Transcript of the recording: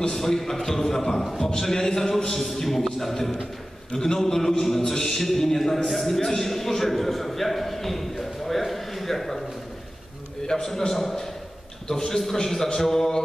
Do swoich aktorów na pan. Po przemianie zaczął wszystkim mówić na ty. Lgnął do ludzi, no coś się w nim jednak coś otworzyło. Przepraszam, w jakich Indiach? No o jakich Indiach pan mówi? Ja przepraszam, to wszystko się zaczęło.